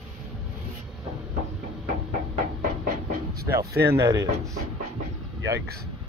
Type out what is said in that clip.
It's how thin that is. Yikes.